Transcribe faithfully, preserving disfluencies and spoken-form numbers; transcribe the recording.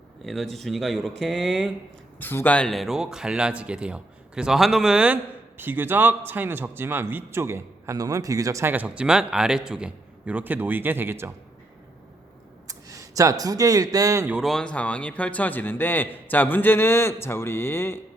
에너지 준위가 이렇게 두 갈래로 갈라지게 돼요. 그래서 한 놈은 비교적 차이는 적지만 위쪽에, 한 놈은 비교적 차이가 적지만 아래쪽에 이렇게 놓이게 되겠죠. 자, 두 개일 땐 이런 상황이 펼쳐지는데, 자, 문제는 자, 우리.